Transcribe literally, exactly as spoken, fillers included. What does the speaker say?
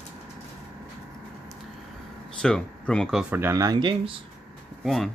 So, promo code for the online games. One,